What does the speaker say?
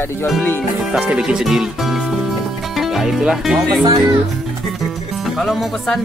Dijual beli ini. Tasnya bikin sendiri. Ya itulah Mau pesan? Kalau mau pesan.